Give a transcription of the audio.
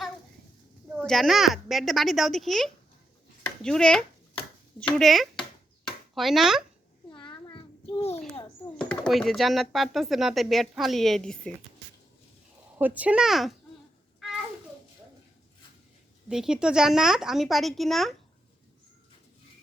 জান্নাত, ব্যাট দিয়ে বাড়ি দাও দেখি, জুড়ে জুড়ে। হয় না? ওই যে জান্নাত পারতেছে না, তাই ব্যাট ফালিয়ে দিছে। হচ্ছে না? দেখি তো জান্নাত, আমি পারি কি না।